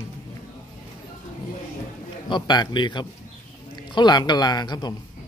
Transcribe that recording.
ก็แปลกดีครับ ข้าวหลามกะลาครับผม